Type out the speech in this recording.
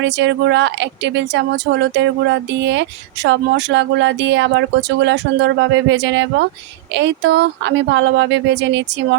মরিচের গুঁড়া, 1 টেবিল চামচ হলুদের গুঁড়া দিয়ে সব মশলাগুলা দিয়ে আবার কচুগুলা সুন্দরভাবে ভেজে নেব। এই তো আমি ভালোভাবে ভেজে নিচ্ছি।